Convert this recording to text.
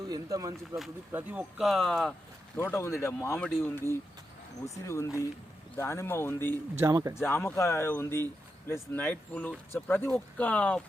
ఎంత మంచి ప్రకృతి. ప్రతి ఒక్క తోట ఉంది ఈడ. మామిడి ఉంది, ఉసిరి ఉంది, దానిమ్మ ఉంది, జామకాయ ఉంది, ప్లస్ నైట్ పూలు, ప్రతి ఒక్క.